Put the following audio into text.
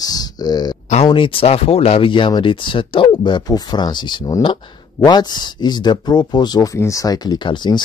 አሁን የተጻፈው ለአብይ አህመድ የተሰጠው በ Pope ፍራንሲስ ነው። እና what is the purpose of encyclicals?